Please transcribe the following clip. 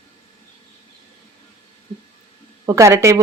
ఒక అర టేబుల్.